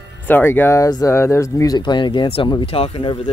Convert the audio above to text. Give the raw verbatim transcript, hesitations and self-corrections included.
Sorry guys, uh, there's the music playing again, so I'm gonna be talking over this.